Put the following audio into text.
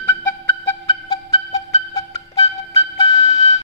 (no speech)